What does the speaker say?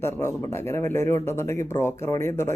തരണമെന്ന് പറഞ്ഞു. അങ്ങനെ വല്ലവരും ഉണ്ടെന്നുണ്ടെങ്കിൽ ബ്രോക്കർ പണിയും തുടങ്ങി.